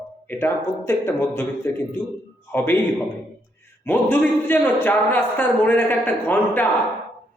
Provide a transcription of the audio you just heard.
এটা প্রত্যেকটা মধ্যবিত্তের কিন্তু হবেই হবে। মধ্যবিত্ত যেন চার রাস্তার মোড়ে রাখা একটা ঘন্টা।